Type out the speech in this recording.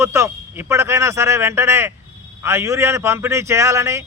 ప్రభుత్వం ఇప్పటికైనా సరే వెంటనే ఆ యూరియాని పంపిణీ చేయాలని.